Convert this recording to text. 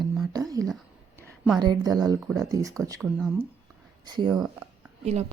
అనమాట. ఇలా మారేడు దళాలు కూడా తీసుకొచ్చుకున్నాము. సో ఇలా.